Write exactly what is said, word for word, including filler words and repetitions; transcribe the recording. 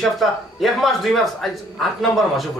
সপ্তাহ, এক মাস, দুই মাস, আজ আট নম্বর মাসে।